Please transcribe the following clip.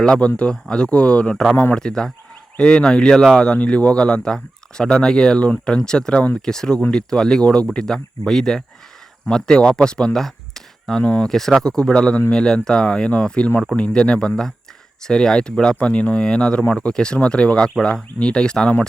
ಹಳ್ಳ ಬಂತು, ಅದಕ್ಕೂ ಡ್ರಾಮಾ ಮಾಡ್ತಿದ್ದ. ಏ ನಾನು ಇಳಿಯಲ್ಲ, ನಾನು ಇಲ್ಲಿ ಹೋಗಲ್ಲ ಅಂತ. ಸಡನ್ನಾಗಿ ಅಲ್ಲೊಂದು ಟ್ರಂಚ್ ಹತ್ರ ಒಂದು ಕೆಸರು ಗುಂಡಿತ್ತು, ಅಲ್ಲಿಗೆ ಓಡೋಗ್ಬಿಟ್ಟಿದ್ದ. ಬೈದೆ, ಮತ್ತೆ ವಾಪಸ್ ಬಂದ. ನಾನು ಕೆಸರು ಹಾಕೋಕ್ಕೂ ಬಿಡಲ್ಲ ನನ್ನ ಮೇಲೆ ಅಂತ ಏನೋ ಫೀಲ್ ಮಾಡ್ಕೊಂಡು ಹಿಂದೆನೇ ಬಂದ. ಸರಿ ಆಯ್ತು ಬಿಡಪ್ಪ, ನೀನು ಏನಾದರೂ ಮಾಡ್ಕೊ, ಕೆಸರು ಮಾತ್ರ ಇವಾಗ ಹಾಕ್ಬೇಡ, ನೀಟಾಗಿ ಸ್ನಾನ ಮಾಡಿಸಿ.